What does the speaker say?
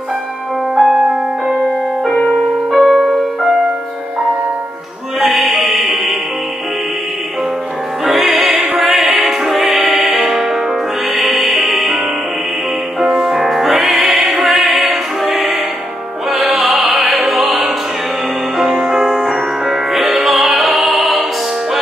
Dream, dream, dream, dream, dream, dream, dream, dream, when I want you in my arms.